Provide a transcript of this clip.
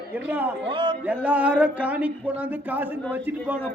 எல்லாரும் காணிக்கு கொண்டாந்து காசு இங்க வச்சுட்டு போங்க.